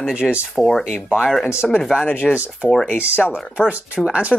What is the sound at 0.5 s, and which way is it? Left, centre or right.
Speech, centre.